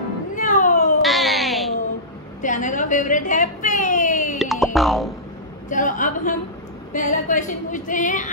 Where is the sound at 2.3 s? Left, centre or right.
Left.